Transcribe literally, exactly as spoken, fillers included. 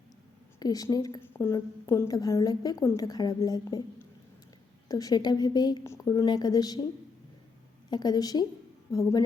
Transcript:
কৃষ্ণের কোনো কোনটা ভালো লাগবে, কোনটা খারাপ লাগবে। তো সেটা ভেবেই করুণ একাদশী একাদশী ভগবানের।